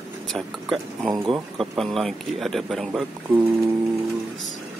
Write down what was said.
Cakep kak, monggo kapan lagi ada barang bagus.